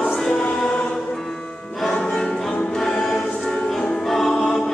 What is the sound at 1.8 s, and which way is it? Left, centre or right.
Music, centre.